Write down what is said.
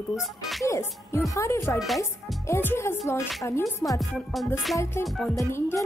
Yes, you heard it right guys. LG has launched a new smartphone on the sideline on the India.